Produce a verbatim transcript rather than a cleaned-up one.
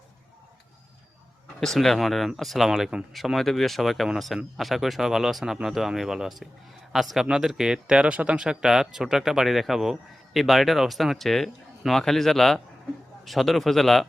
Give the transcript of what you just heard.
বিসমিল্লাহির রহমানির রহিম। আসসালামু আলাইকুম। সম্মানিত ভিউয়ার্স, সবাই কেমন আছেন? আশা করি সবাই ভালো আছেন। আপনাদেরও আমি ভালো আছি। আজকে আপনাদেরকে তেরো শতাংশ একটা ছোট একটা বাড়ি দেখাবো। এই বাড়িটার অবস্থান হচ্ছে নোয়াখালী জেলা, সদর উপজেলা।